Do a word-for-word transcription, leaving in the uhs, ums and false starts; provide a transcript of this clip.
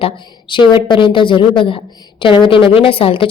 शेवटपर्यंत जरूर बघा. चॅनलमध्ये नवीन असाल तर.